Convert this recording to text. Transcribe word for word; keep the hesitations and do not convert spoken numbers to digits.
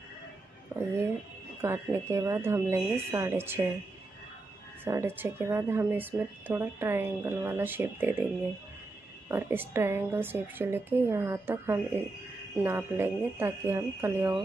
और ये काटने के बाद हम लेंगे साढ़े छः। साढ़े छः के बाद हम इसमें थोड़ा ट्रायंगल वाला शेप दे देंगे और इस ट्रायंगल शेप से लेके यहाँ तक हम नाप लेंगे ताकि हम कलियाँ।